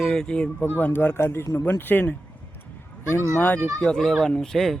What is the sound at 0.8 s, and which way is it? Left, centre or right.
Speech, left.